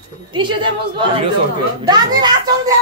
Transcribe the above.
Tissue দিয়ে মুছবো। দাদির আঁচল দিয়ে।